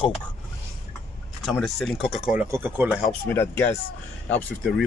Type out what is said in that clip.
Coke. Someone is selling Coca-Cola. Coca-Cola helps me that gas, helps with the.